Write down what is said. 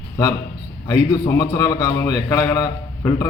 Sir, 5 సంవత్సరాల కాలంలో ఎక్కడెక్కడ ఫిల్టర్.